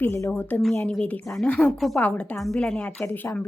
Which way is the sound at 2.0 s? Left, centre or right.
Centre.